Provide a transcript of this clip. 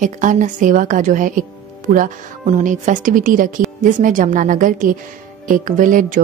एक अन्न सेवा का जो है एक पूरा उन्होंने एक फेस्टिविटी रखी, जिसमें जमुनानगर के एक विलेज जो